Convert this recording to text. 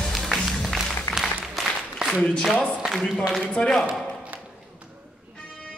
Цей час у вітальні царя.